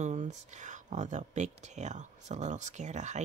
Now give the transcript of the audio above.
Although Bigtail is a little scared of heights.